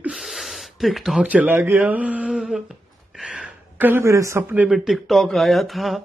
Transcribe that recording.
TikTok चला गया। कल मेरे सपने में टिकटॉक आया था।